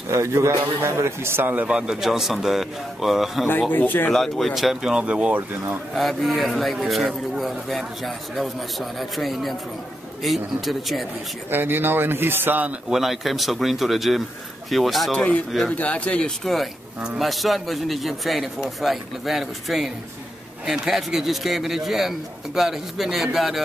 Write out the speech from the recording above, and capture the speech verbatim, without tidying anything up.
Uh, you gotta remember his son, Levander Johnson, the uh, lightweight champion, lightweight champion of the world, you know. I B F lightweight yeah. champion of the world, Levander Johnson. That was my son. I trained him from eight mm-hmm. until the championship. And you know, and his son, when I came so green to the gym, he was so. I Tell you, yeah. Let me, I tell you a story. Uh-huh. My son was in the gym training for a fight. Levander was training. And Patrick had just came in the gym about, he's been there about uh,